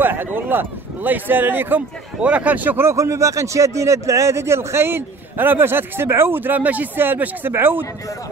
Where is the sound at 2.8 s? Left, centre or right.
Right.